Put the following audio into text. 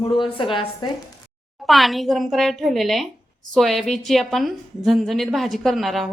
मूडवर सगळं असतंय. पाणी गरम करायला ठेवलेलं आहे. सोयाबीनची आपण झणझणीत भाजी करणार आहोत.